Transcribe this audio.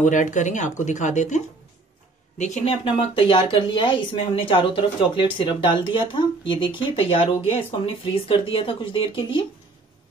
और ऐड करेंगे, आपको दिखा देते हैं। देखिए हमने अपना मग तैयार कर लिया है। इसमें हमने चारों तरफ चॉकलेट सिरप डाल दिया था। ये देखिए तैयार हो गया। इसको हमने फ्रीज कर दिया था कुछ देर के लिए।